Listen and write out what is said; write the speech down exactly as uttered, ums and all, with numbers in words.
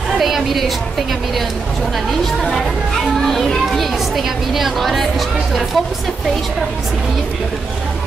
Tem a Miriam, tem a Miriam jornalista, né? E, e é isso, tem a Miriam agora escritora. Como você fez para conseguir?